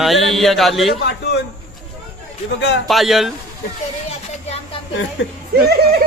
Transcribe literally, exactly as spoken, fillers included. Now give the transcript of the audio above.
आई एक आली. पाठून हे बघा. पायल. तरी आता जाम काम केलंय.